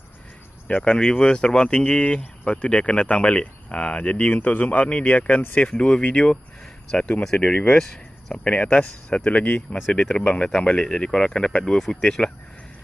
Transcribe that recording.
Dia akan reverse terbang tinggi, lepas tu dia akan datang balik. Jadi untuk zoom out ni dia akan save dua video. Satu masa dia reverse sampai naik atas, satu lagi masa dia terbang datang balik. Jadi korang akan dapat dua footage lah.